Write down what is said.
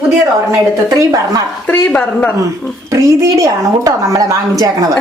പുതിയ തോരണം എടുത്ത് 3 burner. 3 burner. പ്രീതിയുടെ ആണ് കേട്ടോ നമ്മളെ വാങ്ങിച്ചേക്കണത്.